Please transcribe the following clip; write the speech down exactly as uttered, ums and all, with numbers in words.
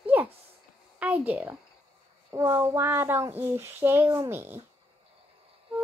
Yes, I do. Well, why don't you show me?